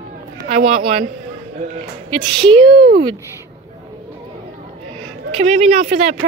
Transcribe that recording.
I want one. It's huge. Okay, maybe not for that price.